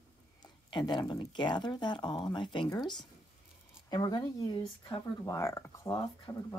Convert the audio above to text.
And then I'm going to gather that all in my fingers. And we're going to use covered wire, a cloth covered wire.